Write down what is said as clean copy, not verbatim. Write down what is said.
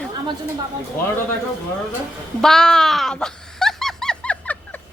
আমার জন্য বাবা। ঘোড়াটা দেখো, ঘোড়াটা। বাবা।